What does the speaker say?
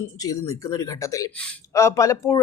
ചെയ്ത് നിൽക്കുന്ന ഒരു ഘട്ടത്തിൽ പലപ്പോഴും.